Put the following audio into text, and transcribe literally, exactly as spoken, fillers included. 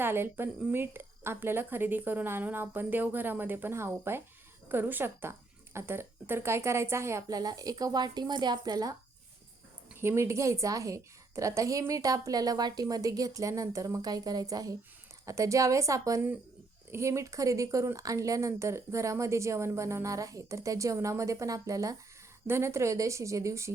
चालेल, पण मीठ आपल्याला खरेदी करून आणून आपण देवघरामध्ये पण हा उपाय करू शकता. आता तर काय करायचं आहे आपल्याला, एका वाटीमध्ये आपल्याला हे मीठ घ्यायचं आहे. तर आता हे मीठ आपल्याला वाटीमध्ये घेतल्यानंतर मग काय करायचं आहे, आता ज्यावेळेस आपण हे मीठ खरेदी करून आणल्यानंतर घरामध्ये जेवण बनवणार आहे तर त्या जेवणामध्ये पण आपल्याला धनत्रयोदशीच्या दिवशी.